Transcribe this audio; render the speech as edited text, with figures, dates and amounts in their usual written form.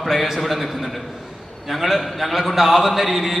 Players ഇവിടെ നിൽക്കുന്നുണ്ട്. ഞങ്ങളെ കൊണ്ടാവുന്ന രീതിയിൽ.